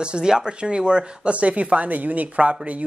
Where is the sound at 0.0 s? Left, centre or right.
Right.